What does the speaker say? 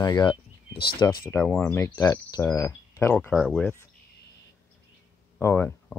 I got the stuff that I want to make that pedal cart with. Oh, and